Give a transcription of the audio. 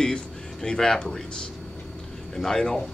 And evaporates. And now you know.